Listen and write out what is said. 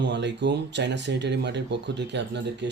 আলাইকুম, China sanitary মার্টের পক্ষ থেকে আপনাদেরকে।